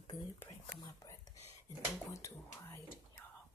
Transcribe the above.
Good prank on my breath, and I'm going to hide, y'all.